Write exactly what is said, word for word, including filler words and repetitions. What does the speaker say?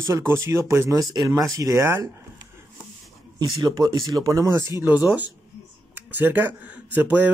El cosido pues no es el más ideal. Y si lo, y si lo ponemos así los dos cerca, se puede ver.